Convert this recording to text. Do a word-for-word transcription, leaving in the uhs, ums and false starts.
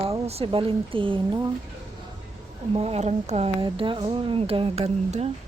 Oh, si Valentino. Umaarangkada. Oh, ang gaganda.